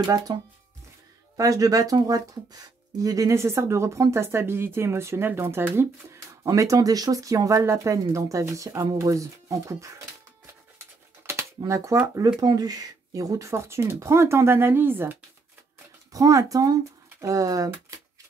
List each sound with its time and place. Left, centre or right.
0.0 s speech: right
1.3 s speech: right
6.4 s speech: right
11.3 s a sound: right
11.6 s speech: right
12.4 s speech: right
16.1 s speech: right